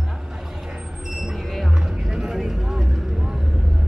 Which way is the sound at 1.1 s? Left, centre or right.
Centre.